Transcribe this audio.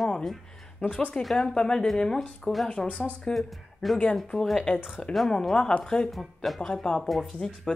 Envie. Donc je pense qu'il y a quand même pas mal d'éléments qui convergent dans le sens que Logan pourrait être l'homme en noir. Après, par rapport au physique, il peut